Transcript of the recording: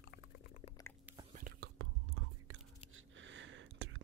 I met a couple of you guys through.